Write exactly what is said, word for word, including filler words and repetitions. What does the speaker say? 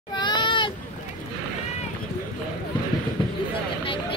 Run!